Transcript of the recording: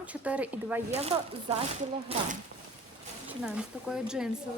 4,2 євро за кілограм. Починаємо з такої джинсової.